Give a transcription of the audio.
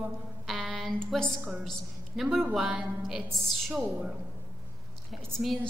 And whiskers. Number one, it's shore. It means.